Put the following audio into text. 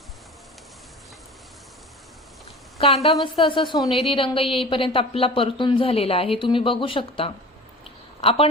कांदा मस्त असा सोनेरी रंग येईपर्यंत आपला परतून झालेला आहे, तुम्ही बघू शकता. आपण.